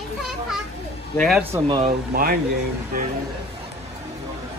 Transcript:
They had some mind games, dude.